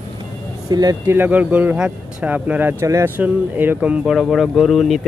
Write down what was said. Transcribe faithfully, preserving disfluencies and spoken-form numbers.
সিলেট টিলাগড় গরুর হাট, আপনারা চলে আসুন এরকম বড় বড় গরু নিতে।